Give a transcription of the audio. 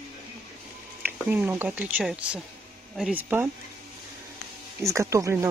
Немного отличаются резьба. Изготовлена.